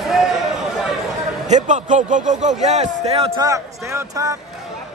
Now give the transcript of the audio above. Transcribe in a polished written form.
Hip up, go, go, go, go. Yes, stay on top, stay on top.